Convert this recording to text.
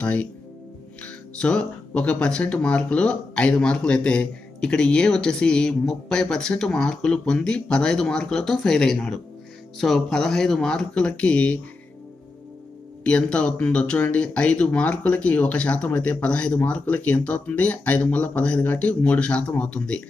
So 1% మార్కులు 5 మార్కులు అయితే ఇక్కడ ఏ వచ్చేసి 30% మార్కులు పొంది 15 మార్కులతో ఫెయిల్ అయినాడు. సో 15 మార్కులకి ఎంత అవుతుందో చూడండి. 5 మార్కులకి 1% అయితే 15 మార్కులకి ఎంత అవుతుంది? 5 మూల 15 కాబట్టి 3% అవుతుంది.